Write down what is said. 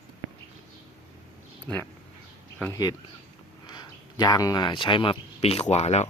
เนี่ย สังเกต ยางใช้มาปีกว่าแล้ว